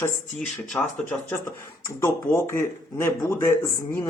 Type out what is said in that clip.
Частіше, часто, часто, часто, допоки не буде змінено.